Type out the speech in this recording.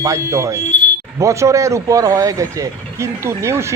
বাধ্য হয়। বছরের উপর হয়ে গেছে, কিন্তু নিউ।